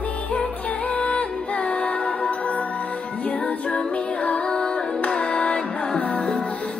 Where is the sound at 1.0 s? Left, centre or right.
Left.